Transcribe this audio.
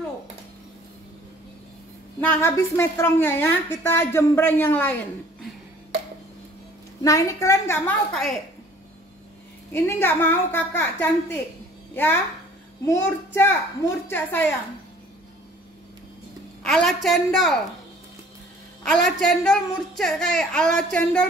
Nah, habis metrongnya ya, kita jembreng yang lain. Nah, ini kalian nggak mau Kak E. Ini nggak mau kakak cantik ya. Murce, murce sayang. Ala cendol. Ala cendol murce kayak ala cendol.